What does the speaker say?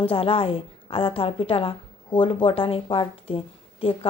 झाला आहे. आता थालीपीठाला होल बोटाने पाडते. ते.